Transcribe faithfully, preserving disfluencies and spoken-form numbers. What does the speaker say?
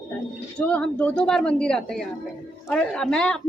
जो हम दो दो बार मंदिर आते हैं यहाँ पे और मैं।